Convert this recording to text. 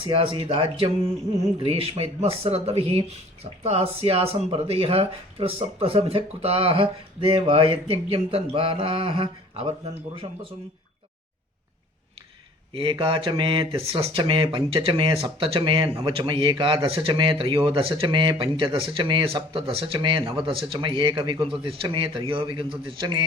స్యాసీదాజ్యం గ్రీష్మ ఇద్మత్సరద్విः సప్తాస్యాసం ప్రతయः త్రిసప్తసమిధకృతాः దేవాయజ్ఞం తన్వానాः అవద్నన్ పురుషం వసుం. ఏకా చ మే తిస్రశ్చ మే పంచ చ మే సప్త చ మే నవ చ మే ఏకాదశ చ మే త్రయోదశ చ మే పంచదశ చ మే సప్తదశ చ మే నవదశ చ మే ఏకవింశతిశ్చ మే త్రయోవింశతిశ్చ మే.